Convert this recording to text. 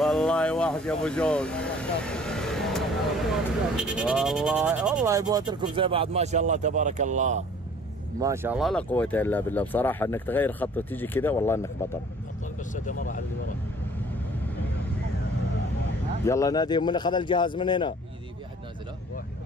والله وحش يا أبو شوق. والله مواتركم زي بعض، ما شاء الله تبارك الله، ما شاء الله لا قوة الا بالله. بصراحة انك تغير خط وتيجي كذا والله انك بطل. بطل بس مرة على اللي وراه. يلا نادي، من اخذ الجهاز من هنا؟ في أحد نازل؟